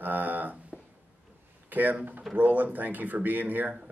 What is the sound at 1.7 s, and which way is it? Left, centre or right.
Speech, right.